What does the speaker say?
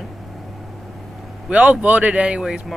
We all voted anyways,